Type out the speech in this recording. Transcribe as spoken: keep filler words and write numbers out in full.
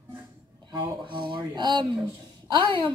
How how are you? Um, I am.